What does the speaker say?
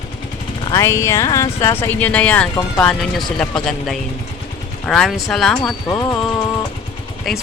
Ayan, sa inyo na yan kung paano nyo sila pagandahin. Maraming salamat po. Thanks.